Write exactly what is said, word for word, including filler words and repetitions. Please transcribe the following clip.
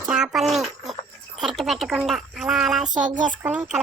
చేపల్ని గరిటె పెట్టకుండా అలా అలా షేక్ చేసుకుని.